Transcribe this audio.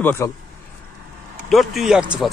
Bakalım. Dörtlüyü yaktı Fatih.